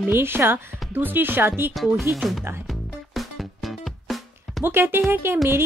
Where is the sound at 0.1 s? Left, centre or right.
Right.